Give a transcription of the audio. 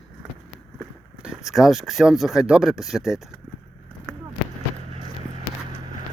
Скажеш ксьондзу, хай добре посвятить.